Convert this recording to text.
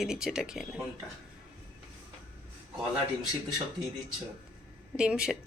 দিচ্ছি, এটা খেয়ে নে। কোনটা? কলা, ডিম সিদ্ধ সব দিয়ে দিচ্ছ? ডিম সেদ্ধ।